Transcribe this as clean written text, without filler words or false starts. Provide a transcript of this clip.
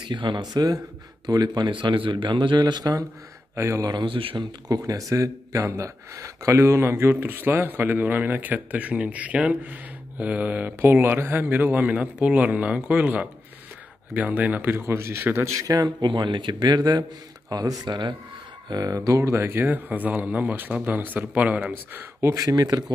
Xonasi, tualet, panel, санузел bu yoqda joylashgan. Ayollarimiz uchun кухня si bu yoqda. Koridorni ham ko'rib turibsizlar, koridor ham yana katta shundan tushgan. Pollari ham beri laminat pollaridan qo'yilgan. Bu yoqda yana прихожий shu yerda tushgan, умывальники bu yerda. Hozir sizlarga to'g'ridagi zalimdan boshlab tanishtirib boraveramiz. Общий metr.